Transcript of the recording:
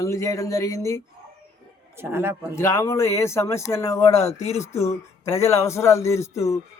పనులు చేయడం జరిగింది. గ్రామంలో ఏ సమస్య అయినా కూడా తీరుస్తూ, ప్రజల అవసరాలు తీరుస్తూ.